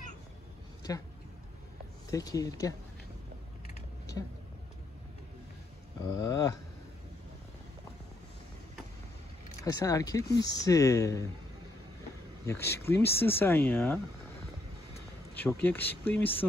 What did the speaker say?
Gel. Tekir gel. Gel. Ah. Ha sen erkekmişsin. Yakışıklıymışsın sen ya. Çok yakışıklıymışsın.